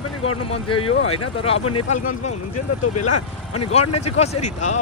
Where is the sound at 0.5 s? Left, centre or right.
Centre.